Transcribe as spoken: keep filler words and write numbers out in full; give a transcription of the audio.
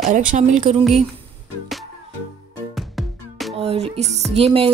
अरक शामिल करूँगी और इस ये मैं।